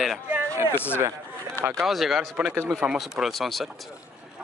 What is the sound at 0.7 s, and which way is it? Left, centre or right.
Speech, left.